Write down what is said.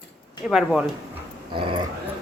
এবার বল।